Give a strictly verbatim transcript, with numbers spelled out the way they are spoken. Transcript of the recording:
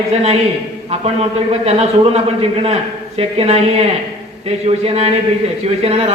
नाही. आपण म्हणतो की बा त्यांना सोडून आपण जिंकणं शक्य नाही आहे. ते शिवसेना आणि बी शिवसेना.